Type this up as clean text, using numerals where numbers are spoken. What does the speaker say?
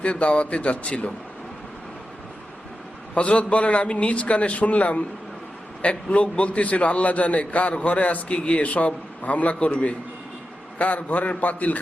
দাওয়াতে যাচ্ছিল। হযরত বলেন, আমি নিজ কানে শুনলাম এক লোক বলতেছিল, আল্লাহ জানে কার ঘরে আজকে গিয়ে সব হামলা করবে, কার ঘরের পাতিল।